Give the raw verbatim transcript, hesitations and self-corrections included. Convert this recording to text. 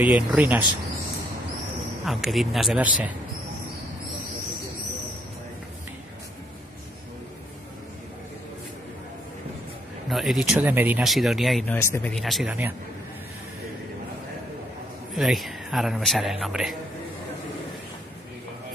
En ruinas, aunque dignas de verse. No, he dicho de Medina Sidonia y no es de Medina Sidonia. Ay, ahora no me sale el nombre.